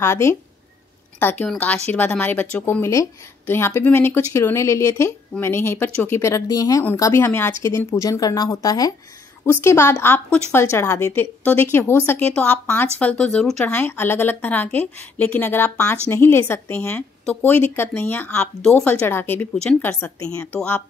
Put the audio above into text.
दें ताकि उनका आशीर्वाद हमारे बच्चों को मिले। तो यहाँ पे भी मैंने कुछ खिलौने ले लिए थे, वो मैंने यहीं पर चौकी पे रख दिए हैं, उनका भी हमें आज के दिन पूजन करना होता है। उसके बाद आप कुछ फल चढ़ा देते, तो देखिए हो सके तो आप 5 फल तो ज़रूर चढ़ाएं अलग अलग तरह के, लेकिन अगर आप 5 नहीं ले सकते हैं तो कोई दिक्कत नहीं है, आप 2 फल चढ़ा के भी पूजन कर सकते हैं। तो आप